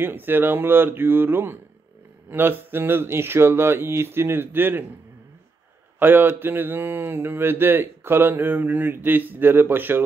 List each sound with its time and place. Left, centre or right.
0.0 s speech: right
5.9 s speech: right